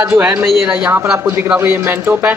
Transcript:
जो है मैं ये यहाँ पर आपको दिख रहा होगा ये मेन टॉप है।